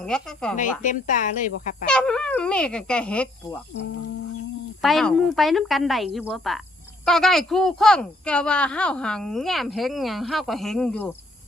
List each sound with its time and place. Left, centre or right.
0.0 s a woman's voice: centre
0.5 s speech: centre
1.9 s a woman's voice: centre
4.8 s a woman's voice: centre